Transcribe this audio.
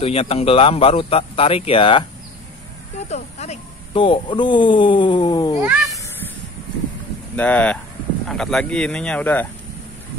Itunya tenggelam baru tarik ya. Tuh, tarik. Tuh, aduh. Udah, angkat lagi ininya udah.